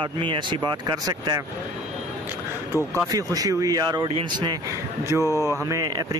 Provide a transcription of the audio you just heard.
आदमी ऐसी बात कर सकता है। तो काफ़ी खुशी हुई यार, ऑडियंस ने जो हमें।